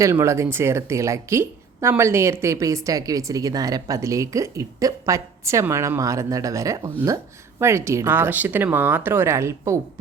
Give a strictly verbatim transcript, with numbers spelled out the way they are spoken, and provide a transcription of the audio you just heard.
മുളകും ചേർത്ത് ഇളക്കി നമ്മൾ നേരത്തെ പേസ്റ്റാക്കി വെച്ചിരിക്കുന്ന അരപ്പ് അതിലേക്ക് ഇട്ട് പച്ച മണം മാറുന്നിട വരെ ഒന്ന് വഴറ്റിയെടുക്കുക. ആവശ്യത്തിന് മാത്രം ഒരല്പം ഉപ്പ്.